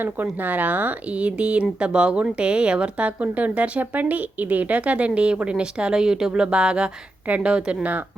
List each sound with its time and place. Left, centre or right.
0.0 s a woman's voice: right